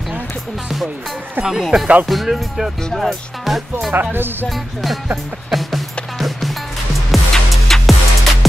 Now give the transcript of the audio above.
که عذرخواهی. تمام. قبول نمی‌کرد داداش. حرف آخر می‌زنی. چشم.